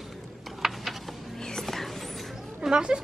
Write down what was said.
Estas. Más.